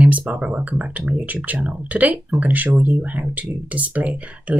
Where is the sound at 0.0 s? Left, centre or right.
Right.